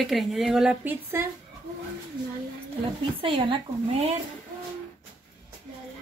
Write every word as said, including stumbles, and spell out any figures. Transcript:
¿Qué creen? Ya llegó la pizza. La pizza y van a comer.